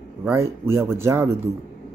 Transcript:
Right? We have a job to do.